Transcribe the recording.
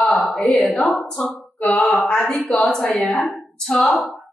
है हेर त छक्क आदि क छ यहाँ छ।